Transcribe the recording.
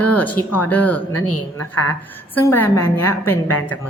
Ship Order นั่นเองนะคะ ซึ่งแบรนด์แบรนด์นี้เป็นแบรนด์จากเมือง